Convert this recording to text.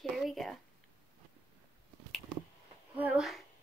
Here we go. Whoa.